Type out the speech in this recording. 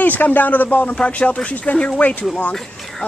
Please come down to the Baldwin Park shelter. She's been here way too long.